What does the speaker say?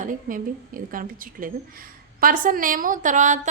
Maybe ఇది కనిపించట్లేదు. Person name, తర్వాత.